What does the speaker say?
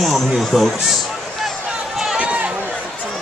Down here, folks.